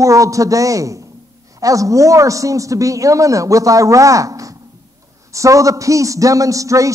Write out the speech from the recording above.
World today, as war seems to be imminent with Iraq, so the peace demonstration.